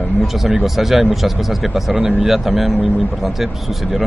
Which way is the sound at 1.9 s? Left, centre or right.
Right.